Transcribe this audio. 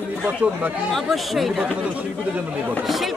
নির্বাচন নাকি অবশ্যই না। নির্বাচনের শিল্পীদের জন্য নির্বাচন?